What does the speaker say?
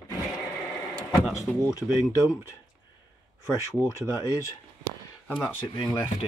That's the water being dumped, fresh water that is, and that's it being left